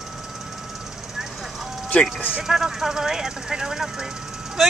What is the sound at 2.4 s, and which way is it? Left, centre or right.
Speech, centre.